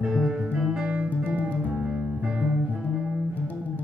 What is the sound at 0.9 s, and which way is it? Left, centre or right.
Music, right.